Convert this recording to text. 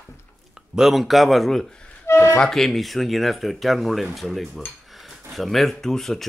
Bă, mâncava, bă, să facă emisiuni din astea, eu chiar nu le înțeleg, bă. Să mergi tu să